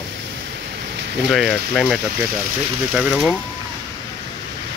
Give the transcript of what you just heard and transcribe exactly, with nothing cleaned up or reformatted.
இன்றைய கிளைமேட் அப்டேட்டாக இருக்குது. இது தவிரவும்.